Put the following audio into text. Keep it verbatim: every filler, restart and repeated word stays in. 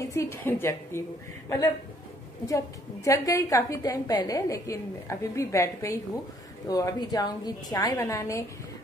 इसी टाइम जगती हूँ, मतलब जग जग गई काफ़ी टाइम पहले, लेकिन अभी भी बेड पे ही हूँ। तो अभी जाऊंगी चाय बनाने।